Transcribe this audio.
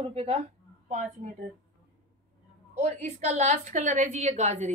रुपये का 5 मीटर। और इसका लास्ट कलर है जी ये गाजरी।